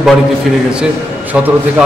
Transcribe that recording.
বাড়িতে ফিরে গেছে। 17 থেকে।